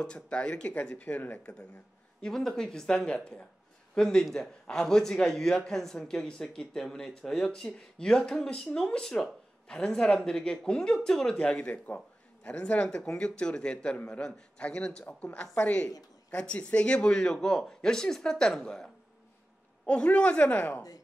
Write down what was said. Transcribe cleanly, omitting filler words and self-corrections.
놓쳤다 이렇게까지 표현을 했거든요. 이분도 거의 비슷한 것 같아요. 그런데 이제 아버지가 유약한 성격이셨기 때문에 저 역시 유약한 것이 너무 싫어. 다른 사람들에게 공격적으로 대하게 됐고, 다른 사람한테 공격적으로 대했다는 말은 자기는 조금 악바리 같이 세게 보이려고 열심히 살았다는 거예요. 훌륭하잖아요. 네.